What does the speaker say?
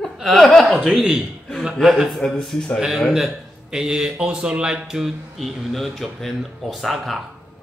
Oh, really? Yeah, it's at the seaside, And right? I also like to, Japan, Osaka.